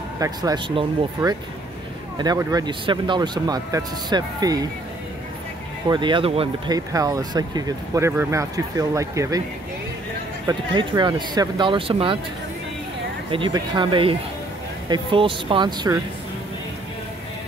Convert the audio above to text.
/LoneWolfRick, and that would run you $7 a month. That's a set fee. For the other one, the PayPal, it's like you get whatever amount you feel like giving. But the Patreon is $7 a month, and you become a full sponsor.